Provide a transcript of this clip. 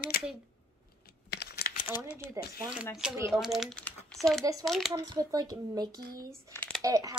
I want to do this one. The next So we open. So this one comes with like Mickey's. It has.